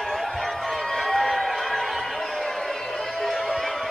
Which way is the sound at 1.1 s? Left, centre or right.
Centre.